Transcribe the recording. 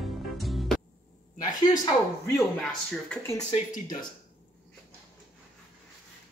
Now here's how a real master of cooking safety does it.